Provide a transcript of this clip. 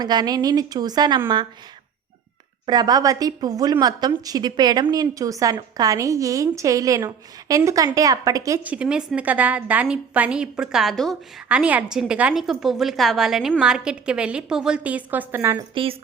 అనగానే నేను చూశానమ్మా, ప్రభావతి పువ్వులు మొత్తం చిదిపేయడం నేను చూశాను, కానీ ఏం చేయలేను, ఎందుకంటే అప్పటికే చిదిమేసింది కదా, దాని పని ఇప్పుడు కాదు అని అర్జెంటుగా నీకు పువ్వులు కావాలని మార్కెట్కి వెళ్ళి పువ్వులు తీసుకొస్తున్నాను.